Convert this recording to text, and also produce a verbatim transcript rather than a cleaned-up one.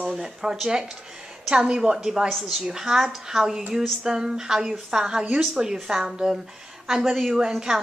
MoleNet project. Tell me what devices you had, how you used them, how you found, how useful you found them, and whether you encountered